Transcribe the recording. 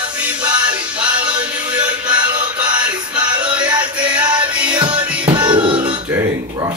Oh, dang, Ross.